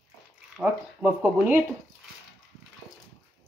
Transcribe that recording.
Ó como ficou bonito.